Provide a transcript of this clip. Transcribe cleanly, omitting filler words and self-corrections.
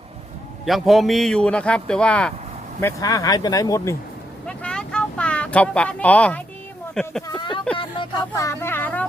ยังพอมีอยู่นะครับ แต่ว่าแม่ค้าหายไปไหนหมดนี่ แม่ค้าเข้าป่า เข้าป่า วันนี้ อ๋อ ขายดีหมดแต่เช้ากันเลยเข้าป่าไปหารอบ